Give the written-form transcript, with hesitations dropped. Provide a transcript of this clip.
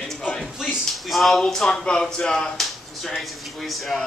Oh, please, please. We'll talk about Mr. Hanks, if you please.